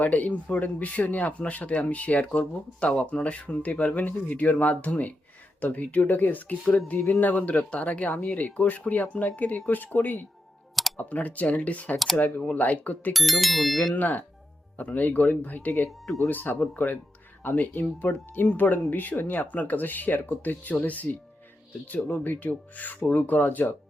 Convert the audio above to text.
একটা ইম্পর্টেন্ট বিষয় নিয়ে আপনার সাথে আমি শেয়ার করব, তাও আপনারা শুনতে পারবেন এই ভিডিওর মাধ্যমে। তো ভিডিওটাকে স্কিপ করে দিবেন না বন্ধুরা। তার আগে আমি রিকোয়েস্ট করি, আপনাকে রিকোয়েস্ট করি, আপনার চ্যানেলটি সাবস্ক্রাইব এবং লাইক করতে কিন্তু ভুলবেন না। আপনারা এই গরিব ভাইটাকে একটু করে সাপোর্ট করেন। আমি ইম্পর্টেন্ট বিষয় নিয়ে আপনার কাছে শেয়ার করতে চলেছি। তো চলো ভিডিও শুরু করা যাক।